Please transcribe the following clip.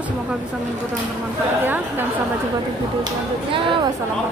Semoga bisa menghibur dan bermanfaat ya. Dan sampai jumpa di video selanjutnya. Wassalamualaikum.